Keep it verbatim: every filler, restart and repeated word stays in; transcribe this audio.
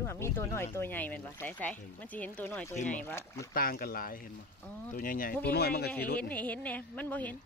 มีตัวน้อยตัวใหญ่แม่นบ่ใส่ๆมันสิเห็นตัวน้อยตัวใหญ่บ่ มันต่างกันหลายเห็นบ่ อ๋อ ตัวใหญ่ๆตัวน้อยมันก็สิหลุด เห็นเห็นแน่มันบ่เห็น